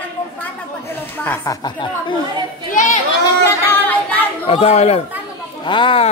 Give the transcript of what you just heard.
Con patas para que lo pase, porque no va a poder. Bien, ya estaba bailando. Ya estaba bailando. Ah.